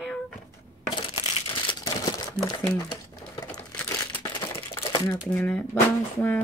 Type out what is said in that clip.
Let's see. Nothing in that box left.